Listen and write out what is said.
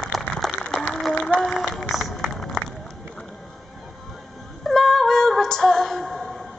And I will rise, and I will return.